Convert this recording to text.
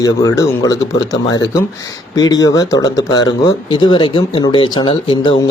வீடு உங்களுக்கு பொருத்தமாக இருக்கும். வீடியோவை தொடர்ந்து பாருங்க. இதுவரைக்கும் என்னுடைய சேனல் இந்த உங்கள்.